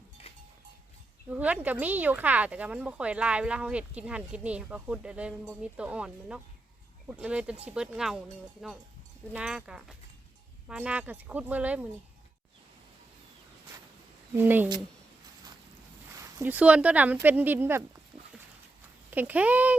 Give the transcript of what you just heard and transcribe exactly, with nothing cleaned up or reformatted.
อยู่เฮือนก็มีอยู่ค่ะ แต่ก็มันบ่ค่อยลายเวลาเราเฮ็ดกินหั่นกินนี่เราก็ขุดได้เลยมันบ่มีตัวอ่อนมันเนาะ ขุดเลยจนสิเบิดเงาหนึงเลยพี่น้องอยู่หน้ากะ มาหน้ากะสิขุดเมื่อเลยมื้อนี้ นี่ อยู่ส่วนตัวน่ะมันเป็นดินแบบ แข็ง